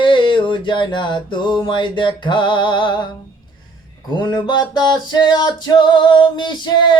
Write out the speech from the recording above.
ও যায় না তোমায় দেখা। কোন বাতাসে আছো মিশে।